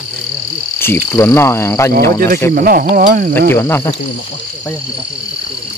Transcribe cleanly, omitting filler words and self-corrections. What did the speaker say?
Chỉ luôn nó ăn cái nhỏ nó sẽ mà nó không lo. Cái mà nó sao?